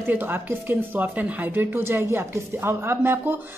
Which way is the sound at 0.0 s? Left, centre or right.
Right.